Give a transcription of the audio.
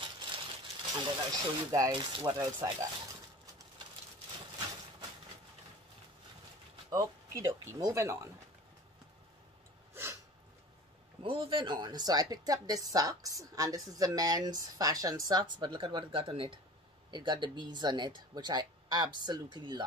And then I'll show you guys what else I got. Okie dokie, moving on. Moving on. So I picked up this socks, and this is the men's fashion socks, but look at what it got on it. It got the bees on it, which I absolutely love.